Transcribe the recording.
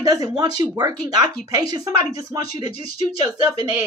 Doesn't want you working occupation. Somebody just wants you to just shoot yourself in the head.